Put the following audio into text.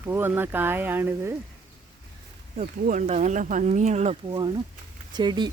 പൂ വന്ന കായാണിത്. പൂവുണ്ട്, നല്ല ഭംഗിയുള്ള പൂവാണ്. ചെടി.